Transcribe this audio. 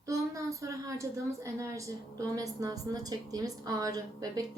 Doğumdan sonra harcadığımız enerji, doğum esnasında çektiğimiz ağrı, bebekle